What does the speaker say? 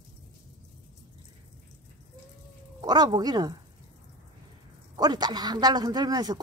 꼬라보기는 꼬리 딸랑딸랑 흔들면서.